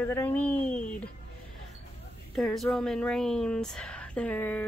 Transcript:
That I need. There's Roman Reigns. There's